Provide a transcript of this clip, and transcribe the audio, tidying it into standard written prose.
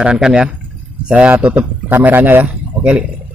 Sarankan ya. Saya tutup kameranya ya. Oke.